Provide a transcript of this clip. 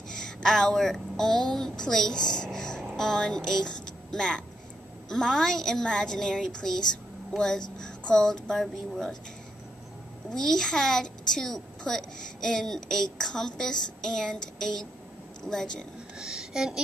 Our own place on a map. My imaginary place was called Barbie World. We had to put in a compass and a legend. And